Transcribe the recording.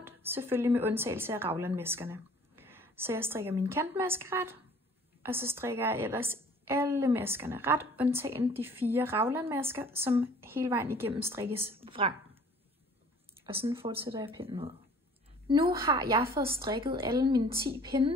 Selvfølgelig med undtagelse af raglanmaskerne. Så jeg strikker min kantmaske ret, og så strikker jeg ellers alle maskerne ret, undtagen de fire raglanmasker, som hele vejen igennem strikkes vrang. Og sådan fortsætter jeg pinden ud. Nu har jeg fået strikket alle mine 10 pinde.